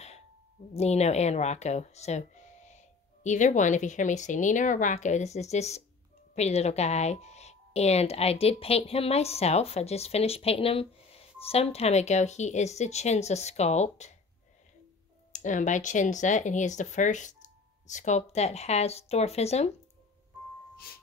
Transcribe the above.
Nino and Rocco. So either one, if you hear me say Nino or Rocco, this is this pretty little guy. And I did paint him myself. I just finished painting him some time ago. He is the Chenza sculpt by Chenza, and he is the first sculpt that has dwarfism.